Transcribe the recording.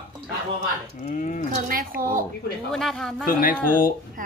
เครื่องในโค โอ้ น่าทานมาก เครื่องในโค